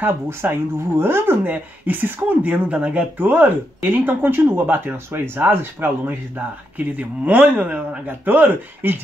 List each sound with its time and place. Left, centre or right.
0.0 s speech: right